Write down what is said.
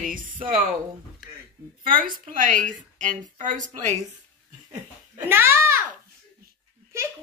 So, first place and first place. No! Pick.